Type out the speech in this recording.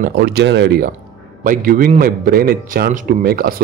Original idea by giving my brain a chance to make.